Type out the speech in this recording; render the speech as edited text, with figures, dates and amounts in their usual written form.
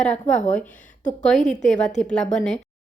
રાખવા હોય તો કઈ રીતે એવા થેપલા બને.